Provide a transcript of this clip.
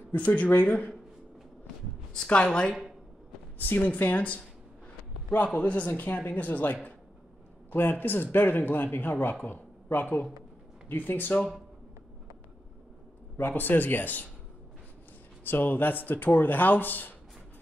Refrigerator, skylight, ceiling fans. Rocco, this isn't camping. This is like glamp. This is better than glamping, huh, Rocco? Rocco, do you think so? Rocco says yes. So that's the tour of the house.